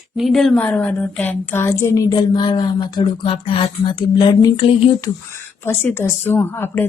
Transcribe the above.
Needle મારવાનો time. તો આજે નીડલ મારવામાં થોડુંક આપણા હાથમાંથી બ્લડ નીકળી ગયું હતું. પછી તો શું આપણે.